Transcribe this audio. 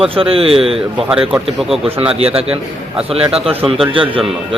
বছরই বহারের কর্তৃপক্ষ ঘোষণা দিয়ে থাকেন। আসলে এটা তো সৌন্দর্যের জন্য।